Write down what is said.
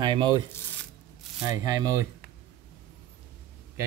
20 2 20. Cây.